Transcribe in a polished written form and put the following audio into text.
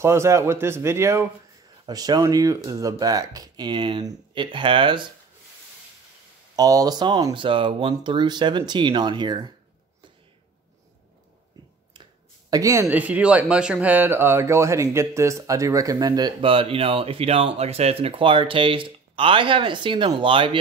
Close out with this video of showing you the back, and it has all the songs 1 through 17 on here. Again, if you do like Mushroomhead, go ahead and get this. I do recommend it, but you know, if you don't, like I said, it's an acquired taste. I haven't seen them live yet.